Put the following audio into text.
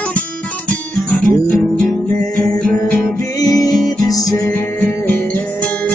You will never be the same.